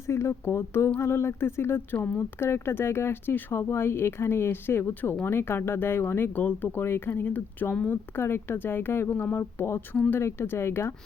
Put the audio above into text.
কত ভালো লাগতেছিল। চমৎকার একটা জায়গায় আসছি। সবাই এখানে এসে বুঝছো অনেক আড্ডা দেয়, অনেক গল্প করে। এখানে কিন্তু চমৎকার একটা জায়গা এবং আমার পছন্দের একটা জায়গা।